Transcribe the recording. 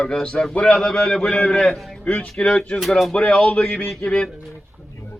Arkadaşlar. Buraya da böyle bu levre 3 kilo 300 gram. Buraya olduğu gibi 2000.